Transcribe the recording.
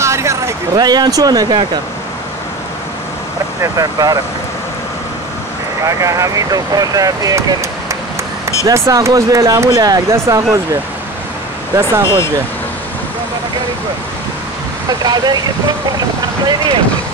ڕەئیان چۆنە کاکە؟ کاکە هەمی دڵخۆشە پێکەن. دەستان خۆش بێ لە هەموو لایەک، دەستان خۆش بێ، دەستان خۆش بێ. جادەیەکی زۆر خۆشە، تاسەی نییە.